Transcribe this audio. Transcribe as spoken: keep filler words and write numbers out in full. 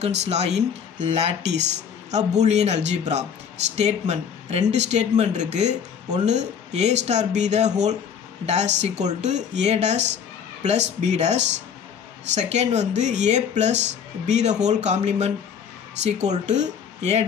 Law in lattice, a Boolean algebra. Statement, ரெண்டு statement இருக்குது. ஒன்று A star B the whole dash equal to A dash plus B dash. Second வந்து A plus B the whole complement equal to A.